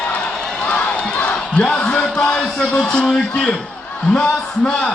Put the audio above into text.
Я звертаюся до чоловіків. Нас на